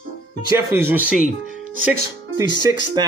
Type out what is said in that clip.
Jeffries received 66,000.